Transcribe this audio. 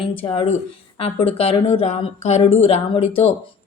మరణించాడు. అప్పుడు కరుడు రాముడితో.